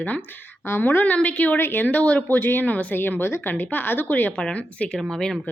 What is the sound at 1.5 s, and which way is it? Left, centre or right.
Speech, left.